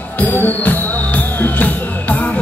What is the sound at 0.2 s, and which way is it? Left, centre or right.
Music, left.